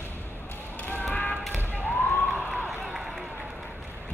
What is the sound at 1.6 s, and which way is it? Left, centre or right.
Police car, right.